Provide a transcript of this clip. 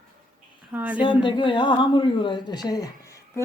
Sen de Halim yok. güya hamur yoğur şey.